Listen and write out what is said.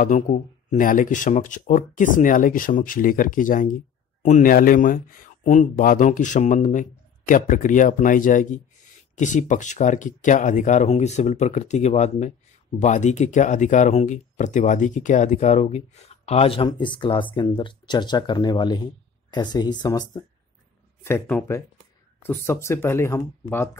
वादों को न्यायालय के समक्ष और किस न्यायालय के समक्ष लेकर के जाएंगे, उन न्यायालय में उन वादों के संबंध में क्या प्रक्रिया अपनाई जाएगी, किसी पक्षकार के क्या अधिकार होंगे सिविल प्रकृति के बाद में, वादी के क्या अधिकार होंगे, प्रतिवादी के क्या अधिकार होंगे। आज हम इस क्लास के अंदर चर्चा करने वाले हैं ऐसे ही समस्त फैक्टों पे। तो सबसे पहले हम बात